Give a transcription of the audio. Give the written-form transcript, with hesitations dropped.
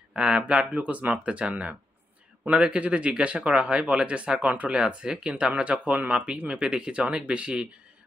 Blood glucose মাপতে চান না। ওনাদেরকে যদি জিজ্ঞাসা করা হয়, বলে যে স্যার কন্ট্রোলে আছে, কিন্তু আমরা যখন মাপি, মেপে দেখি যে অনেক বেশি।